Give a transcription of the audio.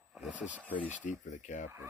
This is pretty steep for the Capra.